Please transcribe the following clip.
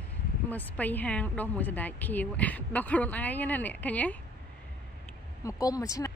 មើលស្ពៃហាងដុះមួយសណ្ដែកខៀវដុះខ្លួនឯងណាអ្នកឃើញទេមកគុំមួយឆ្នាំ។